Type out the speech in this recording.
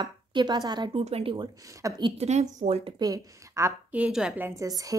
आपके पास आ रहा है 220 वोल्ट। अब इतने वोल्ट पे आपके जो अप्लायंसेस है।